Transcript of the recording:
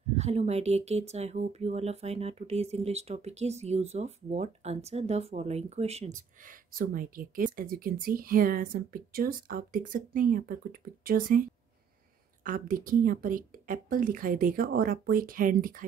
Hello my dear kids, I hope you all are fine. Our today's English topic is use of what. Answer the following questions. So my dear kids, as you can see here are some pictures. आप देख सकते हैं यहाँ पर कुछ pictures हैं। आप देखिए यहाँ पर एक एप्पल दिखाई देगा और आपको एक हैंड दिखाई।